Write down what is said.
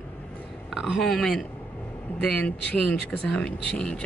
At home and then change because I haven't changed.